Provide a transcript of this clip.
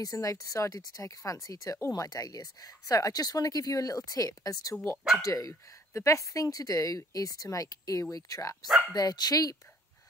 Reason they've decided to take a fancy to all my dahlias. So I just want to give you a little tip as to what to do. The best thing to do is to make earwig traps. They're cheap.